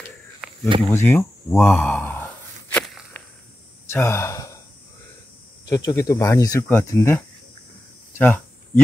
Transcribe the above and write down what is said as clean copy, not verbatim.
여기 보세요. 와. 자, 저쪽에 또 많이 있을 것 같은데. 자.